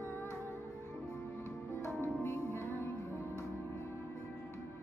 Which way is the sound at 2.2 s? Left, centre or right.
Left.